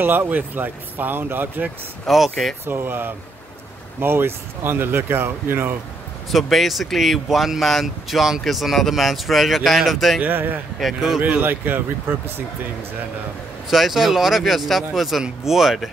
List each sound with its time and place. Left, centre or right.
0.0 s speech: right
2.0 s speech: centre
2.6 s speech: right
6.3 s speech: centre
10.2 s speech: right
11.0 s speech: centre
11.2 s speech: right
13.7 s speech: centre